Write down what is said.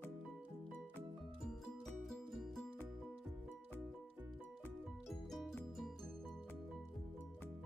(no speech)